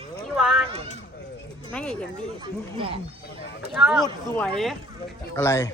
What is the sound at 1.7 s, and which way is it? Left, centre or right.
Speech, centre.